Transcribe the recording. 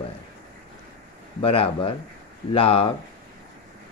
बराबर लॉग।